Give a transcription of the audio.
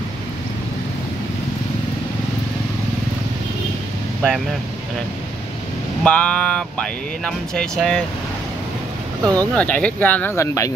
Tem ha. 375 cc, tương ứng là chạy hết ga nó gần 7.